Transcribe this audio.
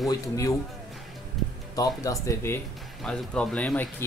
8000, top das TV, mas o problema é que